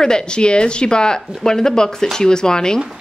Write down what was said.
That she is, she bought one of the books that she was wanting.